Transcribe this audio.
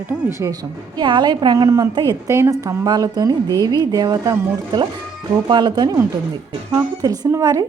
విశేషం. ఈ ఆలయ ప్రాంగణం అంతా ఎత్తైన స్తంభాలతోని దేవీ దేవతా మూర్తుల రూపాలతోని ఉంటుంది. మాకు తెలిసిన వారి.